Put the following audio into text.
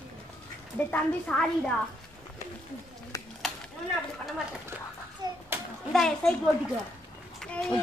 டேய் தம்பி, சாரிடா. நான் அப்படி பண்ண மாட்டேன். இந்தா என் சைக்கிள் ஓட்டிக்கோ.